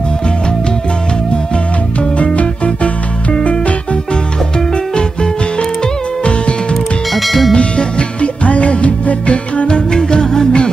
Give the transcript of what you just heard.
අත මිට ඇති අය හිතට අරන් ගහනවා.